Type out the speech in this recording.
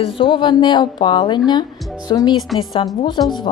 Централізоване опалення, сумісний санвузол з.